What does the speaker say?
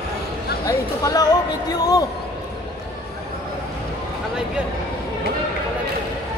Ay, ito pala oh, video oh. Naka-live yan.